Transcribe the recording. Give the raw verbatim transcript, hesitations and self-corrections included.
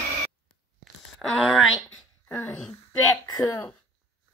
Alright, I'm back home.